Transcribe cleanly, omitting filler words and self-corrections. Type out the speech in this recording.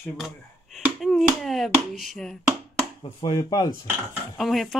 Się boję. Nie bój się. O twoje palce. O moje.